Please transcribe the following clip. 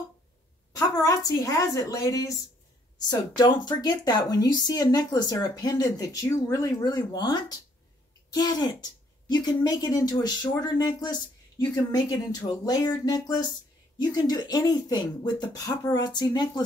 Paparazzi has it, ladies. So don't forget that when you see a necklace or a pendant that you really, really want, get it. You can make it into a shorter necklace. You can make it into a layered necklace. You can do anything with the Paparazzi necklace.